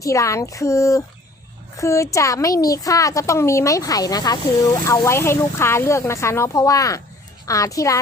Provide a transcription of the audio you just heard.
ที่ร้านคือจะไม่มีค่าก็ต้องมีไม้ไผ่นะคะ คือเอาไว้ให้ลูกค้าเลือกนะคะเนาะเพราะว่าที่ร้าน